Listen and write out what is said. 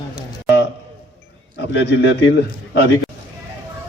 आपल्या जिल्ह्यातील अधिक.